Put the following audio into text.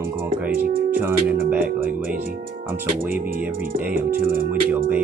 I'm going crazy. Chilling in the back like lazy. I'm so wavy every day. I'm chilling with your baby.